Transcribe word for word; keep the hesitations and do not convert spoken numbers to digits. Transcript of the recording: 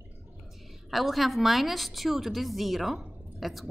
I will have minus two to the zero, that's